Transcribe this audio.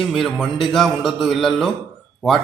మీరు మొండిగా ఉండొద్దు ఇళ్లల్లో.